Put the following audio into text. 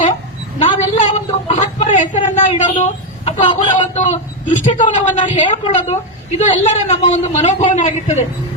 ನಾವೆಲ್ಲ ಒಂದು ಮಹಾತ್ಮರ ಹೆಸರನ್ನ ಇಡೋದು ಅಥವಾ ಅವರ ಒಂದು ದೃಷ್ಟಿಕೋನವನ್ನ ಹೇಳ್ಕೊಳ್ಳೋದು, ಇದು ಎಲ್ಲರ ನಮ್ಮ ಒಂದು ಮನೋಭಾವನೆ ಆಗಿರ್ತದೆ.